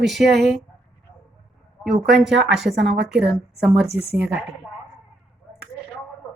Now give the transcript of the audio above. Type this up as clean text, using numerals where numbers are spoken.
विषय आहे युवकांच्या आशेचा नवा किरण समरजितसिंह घाटगे.